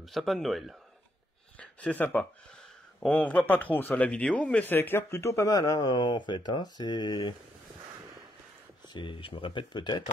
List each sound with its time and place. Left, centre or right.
0.0 s a man's voice: centre
1.6 s a sound: centre
3.1 s speech: left
4.6 s speech: left
5.5 s speech: left
9.6 s speech: left